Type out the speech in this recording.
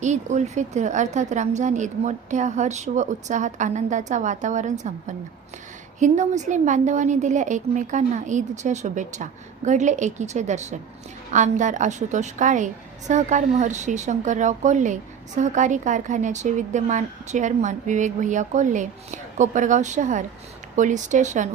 ईद उल फित्र अर्थात रमजान ईद मोठ्या हर्ष व उत्साहात आनंदाचा वातावरण संपन्न. हिंदू मुस्लिम बांधवांनी दिल्या एकमेकांना ईदच्या शुभेच्छा, घडले एकीचे दर्शन. आमदार आशुतोष काळे, सहकार महर्षी शंकरराव कोल्हे, सहकारी कारखान्याचे विद्यमान चेअरमन विवेक भैया कोल्हे, कोपरगाव शहर पोलीस स्टेशन.